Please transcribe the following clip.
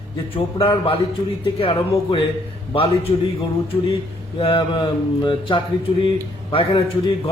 যে চোপড়ার বালি চুরি থেকে আরম্ভ করে বালি চুরি, গরু চুরি, চাকরি চুরি, পায়খানা চুরি।